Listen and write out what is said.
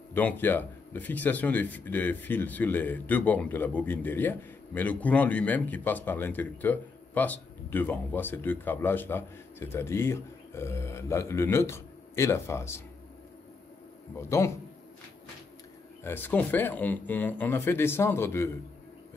Donc il y a la fixation des fils sur les deux bornes de la bobine derrière, mais le courant lui-même qui passe par l'interrupteur passe devant. On voit ces deux câblages-là, c'est-à-dire le neutre et la phase. Bon, donc, ce qu'on fait, on a fait descendre de